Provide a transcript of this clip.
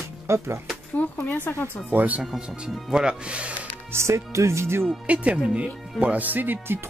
Hop là. Pour combien? 50 centimes. Ouais, 50 centimes. Voilà. Cette vidéo est terminée. Voilà, c'est des petites.